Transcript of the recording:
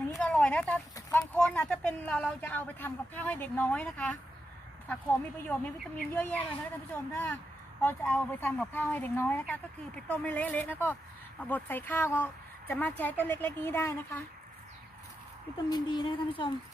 อันนี้ก็อร่อยนะถ้าบางคนนะถ้าเป็นเราจะเอาไปทำกับข้าวให้เด็กน้อยนะคะ ผักโขมมีประโยชน์มีวิตามินเยอะแยะเลยนะคะท่านผู้ชมถ้าเราจะเอาไปทำกับข้าวให้เด็กน้อยนะคะ ก็คือไปต้มให้เละๆแล้วก็มาบดใส่ข้าวก็จะมาใช้ต้นเล็กๆนี้ได้นะคะ วิตามินดีนะคะท่านผู้ชม